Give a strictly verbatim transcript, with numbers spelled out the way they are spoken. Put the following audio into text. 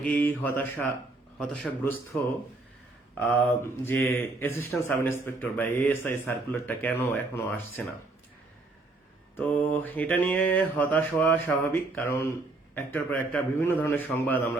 অনেকেই হতাশা হতাশাগ্রস্ত আহ, যে assistant sub inspector বা এএসআই সার্কুলারটা কেন এখনো আসছে না। তো এটা নিয়ে হতাশ হওয়া স্বাভাবিক, কারণ একটার পর একটা বিভিন্ন ধরনের সংবাদ আমরা।